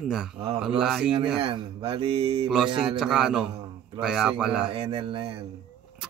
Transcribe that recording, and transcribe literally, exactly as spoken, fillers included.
Ah. Oh, ang lahi niya. ano Yan. Bali, closing tsaka ano. Oh, closing, kaya pala. Uh, N L na yan.